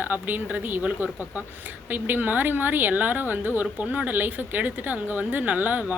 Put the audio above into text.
அப்படின்றது இவளுக்கு ஒரு பக்கம். இப்படி மாறி மாறி எல்லாரும் வந்து ஒரு பொண்ணோட லைஃப்பை கெடுத்துட்டு அங்கே வந்து நல்லா.